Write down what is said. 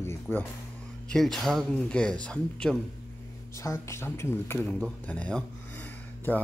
게 있고요. 제일 작은 게 3.4, 3.6kg 정도 되네요. 자.